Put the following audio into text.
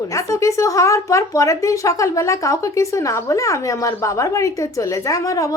এত কিছু হওয়ার পর পরের দিন সকালবেলা কাউকে কিছু না বলে আমি আমার বাবার বাড়িতে চলে যাই। আমার।